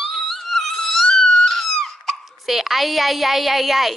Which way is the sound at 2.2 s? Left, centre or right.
Centre.